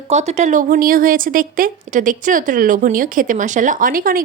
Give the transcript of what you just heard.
কতটা লোভনীয় হয়েছে দেখতে, এটা দেখতে যতটা লোভনীয়, খেতে মাশাআল্লাহ অনেক অনেক।